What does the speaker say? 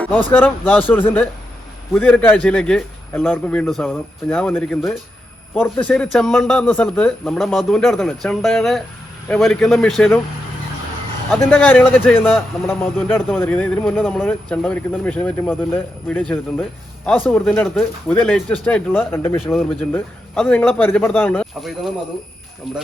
നമസ്കാരം, ദാസ് സ്റ്റോറീസിന്റെ പുതിയൊരു കാഴ്ചയിലേക്ക് എല്ലാവർക്കും വീണ്ടും സ്വാഗതം. അപ്പം ഞാൻ വന്നിരിക്കുന്നത് പൊറത്തിശ്ശേരി ചെമ്മണ്ട എന്ന സ്ഥലത്ത് നമ്മുടെ മധുവിന്റെ അടുത്താണ്. ചെണ്ടയുടെ വലിക്കുന്ന മെഷീനും അതിന്റെ കാര്യങ്ങളൊക്കെ ചെയ്യുന്ന നമ്മുടെ മധുവിന്റെ അടുത്ത് വന്നിരിക്കുന്നത്. ഇതിന് മുന്നേ നമ്മളൊരു ചെണ്ട വലിക്കുന്ന മെഷീനെ പറ്റി മധുവിന്റെ വീഡിയോ ചെയ്തിട്ടുണ്ട്. ആ സുഹൃത്തിന്റെ അടുത്ത് പുതിയ ലേറ്റസ്റ്റ് ആയിട്ടുള്ള രണ്ട് മെഷീനുകൾ നിർമ്മിച്ചിട്ടുണ്ട്. അത് നിങ്ങളെ പരിചയപ്പെടുത്താനുണ്ട്. അപ്പോൾ ഇതാണ് മധു, നമ്മുടെ.